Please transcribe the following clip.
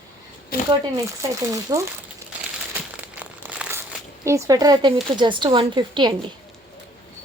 ఇంకోటి నెక్స్ట్ అయితే మీకు ఈ స్వెటర్ అయితే మీకు జస్ట్ 150 అండి.